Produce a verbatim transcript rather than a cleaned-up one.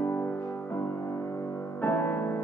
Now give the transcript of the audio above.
(no speech)